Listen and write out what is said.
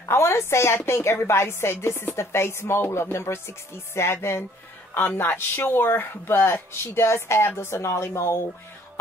I want to say, I think everybody said this is the face mold of number 67. I'm not sure, but she does have the Sonali mold.